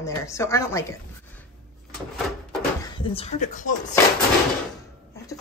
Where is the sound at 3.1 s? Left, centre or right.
Centre.